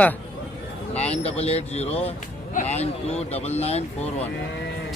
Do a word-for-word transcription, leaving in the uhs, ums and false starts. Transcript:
Nine double eight zero nine two double nine four one.